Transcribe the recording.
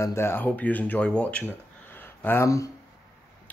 And I hope you enjoy watching it.